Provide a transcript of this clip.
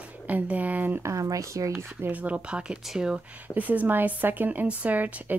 And then right here, there's a little pocket too. This is my second insert.